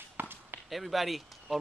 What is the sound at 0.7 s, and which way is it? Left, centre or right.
Speech, centre.